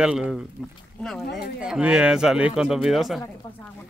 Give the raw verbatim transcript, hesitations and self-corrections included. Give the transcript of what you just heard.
No, bien, salí con dos videos.